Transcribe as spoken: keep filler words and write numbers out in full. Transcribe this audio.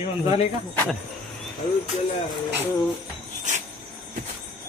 झाले का? हळू चला.